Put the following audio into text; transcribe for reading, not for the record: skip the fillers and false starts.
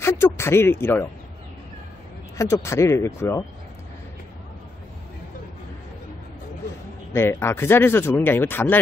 한쪽 다리를 잃어요. 한쪽 다리를 잃고요. 네, 그 자리에서 죽은 게 아니고 다음날.